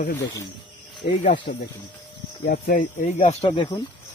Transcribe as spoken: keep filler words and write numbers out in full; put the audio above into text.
দেখুন, এই গাছটা দেখুন, আচ্ছা, এই গাছটা দেখুন।